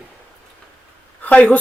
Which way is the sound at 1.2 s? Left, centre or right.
Left.